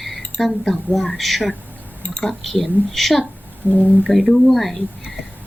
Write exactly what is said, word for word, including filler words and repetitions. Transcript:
ต้องตอบว่า shut แล้วก็เขียน shut ลงไปด้วย